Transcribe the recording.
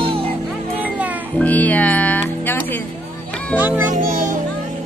Iya, jangan sini.